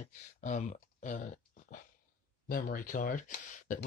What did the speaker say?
memory card that